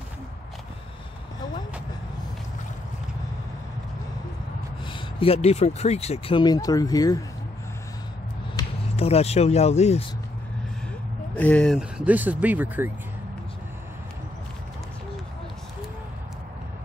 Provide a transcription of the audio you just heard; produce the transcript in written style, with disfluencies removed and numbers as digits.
You got different creeks that come in through here. Thought I'd show y'all this. And this is Beaver Creek.